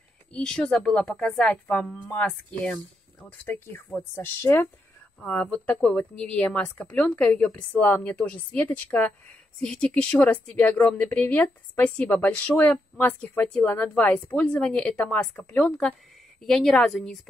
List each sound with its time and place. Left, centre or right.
0.3 s a woman's voice: centre; by 4.6 s left
5.2 s a woman's voice: centre
15.8 s a woman's voice: centre